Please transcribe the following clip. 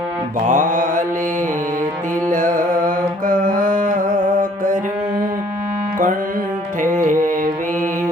ભાલે તિલક કર્યું, કંઠે.